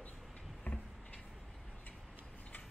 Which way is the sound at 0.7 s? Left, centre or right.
Left.